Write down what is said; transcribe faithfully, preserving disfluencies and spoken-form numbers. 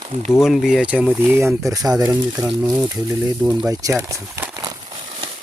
दोन बियाच्यामध्ये अंतर साधारण मित्रांनो ठेवलेलं आहे दोन बाय चारचं.